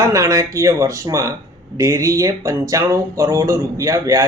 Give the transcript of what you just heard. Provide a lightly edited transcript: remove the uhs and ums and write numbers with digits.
નાણાકીય વર્ષમાં ડેરીએ 95 કરોડ રૂપિયા વ્યાજ.